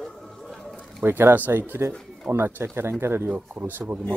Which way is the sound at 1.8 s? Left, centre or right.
Right.